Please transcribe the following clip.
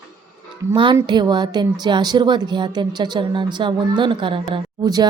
मान ठेवा, त्यांचे आशीर्वाद घ्या, त्यांच्या चरणांचा वंदन करा. पूजा.